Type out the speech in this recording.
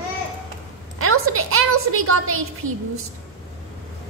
And also they got the HP boost.